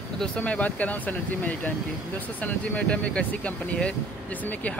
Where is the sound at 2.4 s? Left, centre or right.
Centre.